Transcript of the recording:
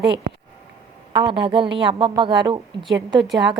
అదే ఆ నగల్ని అమ్మమ్మ గారు ఎంతో జాగ్రత్త.